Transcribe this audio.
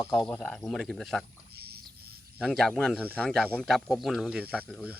เก่าบ่สะอาดผมบ่ได้ขึ้นไปซัก หลังจากมื้อนั้นหลังจากผมจับกบมื้อนั้นผมสิซักอยู่